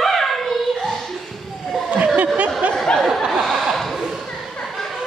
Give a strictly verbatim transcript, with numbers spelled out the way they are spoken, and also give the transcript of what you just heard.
Mani!